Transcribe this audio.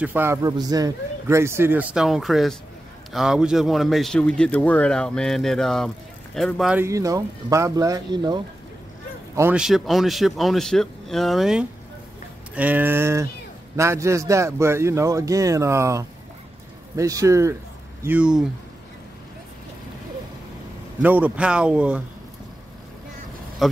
Five represent great city of Stonecrest. We just want to make sure we get the word out, man, that everybody, you know, buy black, you know, ownership, ownership, ownership, you know what I mean? And not just that, but, you know, again, make sure you know the power of